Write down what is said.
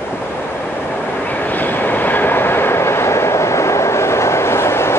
(no speech)